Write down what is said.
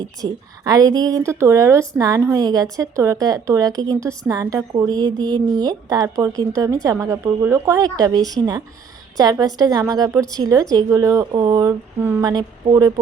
দিচ্ছি। আর এদিকে কিন্তু তোরারও স্নান হয়ে গেছে। তোরাকে কিন্তু স্নানটা করিয়ে দিয়ে নিয়ে তারপর কিন্তু আমি জামা কাপড়গুলো কয়েকটা, বেশি না, 4-5টা জামা কাপড় ছিল যেগুলো ওর মানে পরে।